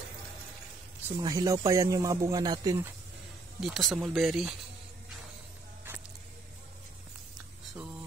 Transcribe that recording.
So mga hilaw pa yan yung mga bunga natin dito sa mulberry. So